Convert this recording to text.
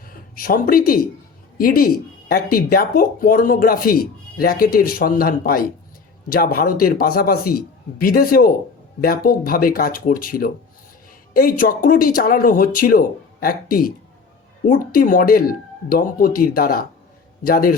সম্প্রতি ইডি একটি ব্যাপক পর্নোগ্রাফি র্যাকেটের সন্ধান পায়, যা ভারতের পাশাপাশি বিদেশেও ব্যাপকভাবে কাজ করছিল। এই চক্রটি চালানো হচ্ছিল একটি উঠতি মডেল দম্পতির দ্বারা, যাদের